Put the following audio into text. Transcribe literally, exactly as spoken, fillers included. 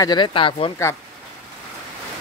จะได้ตากฝนกลับ